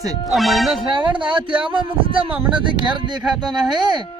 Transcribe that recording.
આ મહિનો શ્રાવણ ના ત્યાંમાં મૂકી જામ હમણાંથી ઘેર દેખાતો નહીં.